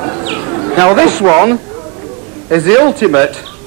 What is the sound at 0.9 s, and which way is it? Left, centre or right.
A man's voice, centre.